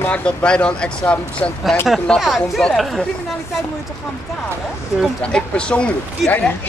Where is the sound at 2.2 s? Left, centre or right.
Centre.